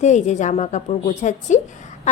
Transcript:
এই যে জামা কাপড় গোছাচ্ছি।